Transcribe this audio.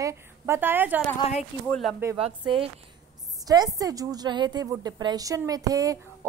बताया जा रहा है कि वो लंबे वक्त से स्ट्रेस से जूझ रहे थे, वो डिप्रेशन में थे।